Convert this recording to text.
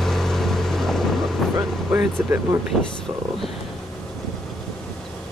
Up front where it's a bit more peaceful.